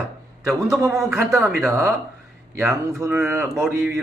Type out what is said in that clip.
자, 운동 방법은 간단합니다. 양손을 머리 위로.